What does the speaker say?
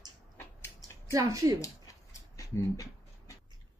这样细吧。嗯。